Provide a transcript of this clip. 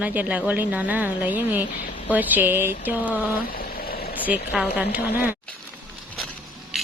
Nó chỉ là ô lên nó nè, lấy những cái ô chế cho xì cào tàn cho nè.